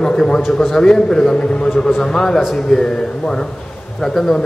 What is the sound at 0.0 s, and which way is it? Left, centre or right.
A man's voice, centre.